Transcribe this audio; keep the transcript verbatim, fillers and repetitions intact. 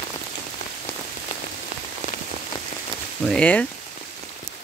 Well.